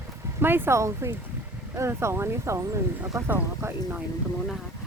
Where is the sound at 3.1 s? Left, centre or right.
Right.